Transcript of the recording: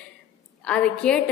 அதை கேட்ட.